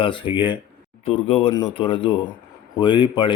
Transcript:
ಆಸೆಗೆ ದುರ್ಗವನ್ನು ತೊರೆದು ವೈರಿಪಾಳೆಯ.